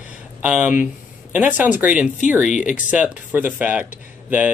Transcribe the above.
And that sounds great in theory, except for the fact that